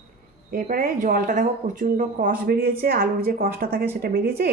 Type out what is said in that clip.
এরপরে জলটা দেখো প্রচণ্ড কষ বেরিয়েছে, আলুর যে কষটা থাকে সেটা বেরিয়েছে।